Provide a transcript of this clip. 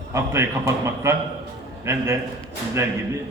Haftayı kapatmaktan ben de sizler gibi.